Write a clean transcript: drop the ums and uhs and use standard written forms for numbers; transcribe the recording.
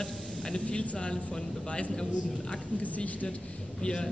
Eine Vielzahl von Beweisen erhoben und Akten gesichtet. Wir